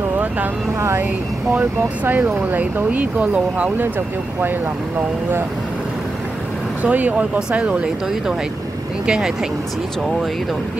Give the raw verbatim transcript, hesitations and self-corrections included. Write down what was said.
啊，但係愛國西路嚟到呢個路口呢，就叫桂林路嘅，所以愛國西路嚟到呢度係已經係停止咗嘅呢度。